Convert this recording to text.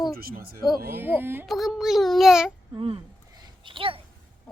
조심하세요. 네. 응.